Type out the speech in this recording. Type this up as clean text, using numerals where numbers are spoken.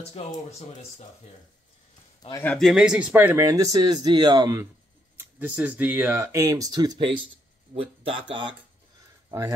Let's go over some of this stuff here. I have the Amazing Spider-Man. This is the Ames toothpaste with Doc Ock. I